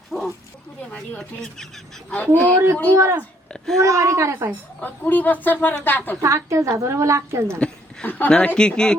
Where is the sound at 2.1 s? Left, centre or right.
Left.